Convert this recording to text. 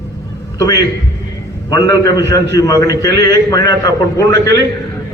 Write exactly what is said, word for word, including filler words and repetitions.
तुम्ही मंडल कमिशनची मागणी केली, एक महिन्यात आपण पूर्ण केली.